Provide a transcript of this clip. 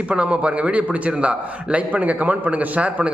பண்ணாமல் பாருங்கள். வீடியோ பிடிச்சிருந்தா லைக் பண்ணுங்கள், கமெண்ட் பண்ணுங்கள், ஷேர் பண்ணுங்கள்.